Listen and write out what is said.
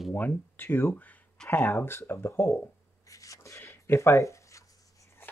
1, 2 halves of the whole. If I